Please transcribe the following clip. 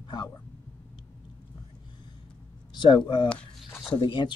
power. So the answer.